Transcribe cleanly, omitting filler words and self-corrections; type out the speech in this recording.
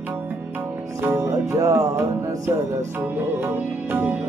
శివధ్యాన సరస్సులో.